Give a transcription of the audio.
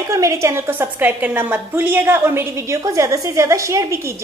और मेरे चैनल को सब्सक्राइब करना मत भूलिएगा और मेरी वीडियो को ज़्यादा से ज़्यादा शेयर भी कीजिए।